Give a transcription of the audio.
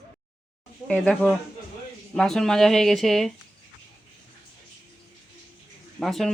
এই দেখো বাসন মাজা হয়ে গেছে, বাসন।